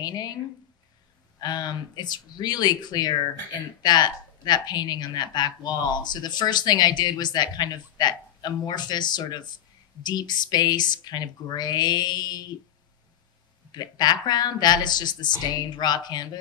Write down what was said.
Painting. It's really clear in that painting on that back wall. So the first thing I did was that kind of that amorphous sort of deep space kind of gray background. That is just the stained raw canvas.